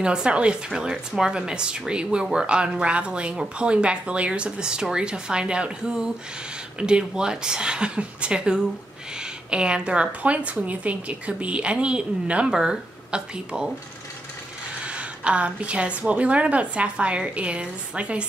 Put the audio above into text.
You know, it's not really a thriller, it's more of a mystery where we're unraveling, we're pulling back the layers of the story to find out who did what to who. And there are points when you think it could be any number of people. Because what we learn about Saffyre is, like I